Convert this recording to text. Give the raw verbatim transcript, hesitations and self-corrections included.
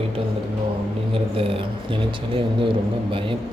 போயிட்டு வந்திருந்தோம் அப்படிங்கிறத நினச்சாலே வந்து ரொம்ப பயம்.